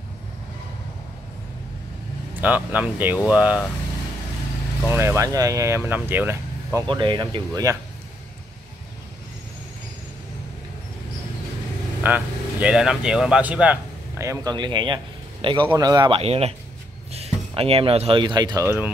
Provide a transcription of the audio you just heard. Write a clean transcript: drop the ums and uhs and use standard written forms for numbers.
Đó, 5 triệu, con này bán cho anh em 5 triệu này, con có đề 5,5 triệu nha. À, vậy là 5 triệu là bao ship ha. Anh em cần liên hệ nha. Đây có con EA7 nữa này. Anh em nào thầy thợ.